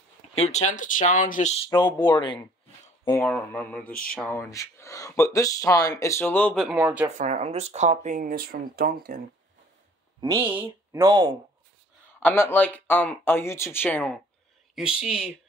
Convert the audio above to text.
Your 10th challenge is snowboarding. Oh, I remember this challenge. But this time, it's a little bit more different. I'm just copying this from Duncan. Me? No. I meant like, a YouTube channel. You see,